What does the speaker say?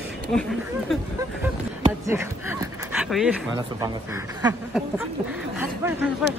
아, 지금 왜 이래? 만나서 반갑습니다. 가자, 빨리 가자, 빨리.